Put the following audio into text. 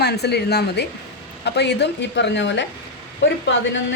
മനസ്സിലിരുന്നാൽ മതി. അപ്പോൾ ഇതും ഈ പറഞ്ഞ പോലെ ഒരു 11.